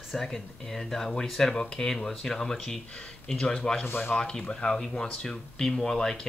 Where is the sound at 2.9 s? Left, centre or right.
Left.